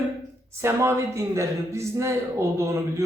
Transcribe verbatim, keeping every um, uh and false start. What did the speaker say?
Semavi dinlerin biz ne olduğunu biliyoruz.